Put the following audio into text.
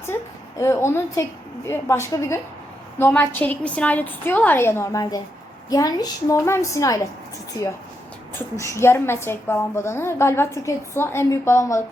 Onu tek başka bir gün normal çelik misinayla tutuyorlar ya normalde. Gelmiş normal misinayla tutuyor. Tutmuş yarım metrelik balon balığını. Galiba Türkiye'de tutulan en büyük balon balık.